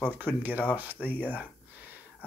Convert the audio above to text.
Couldn't get off the